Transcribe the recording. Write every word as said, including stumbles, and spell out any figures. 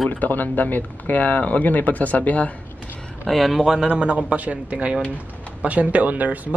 Ulit ako ng damit. Kaya, huwag yun na ipagsasabi ha. Ayan, mukha na naman akong pasyente ngayon. Pasyente o nurse.